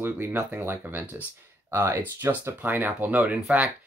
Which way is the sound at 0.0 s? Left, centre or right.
Right.